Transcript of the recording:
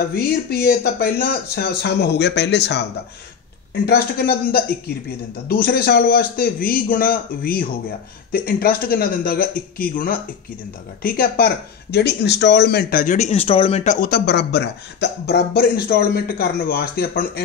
20 روپے تاں پہلاں سم ہو گیا پہلے سال دا۔ انٹرسٹ کنا دیندا؟ 21 روپے دیندا۔ دوسرے سال واسطے 20 گنا 20 ہو گیا تے انٹرسٹ کنا دیندا گا؟ 21 گنا 21 دیندا گا، ٹھیک ہے۔ پر جیہڑی انسٹالمنٹ آ اوہ تاں برابر ہے۔ تاں برابر انسٹالمنٹ کرن واسطے آپاں نوں۔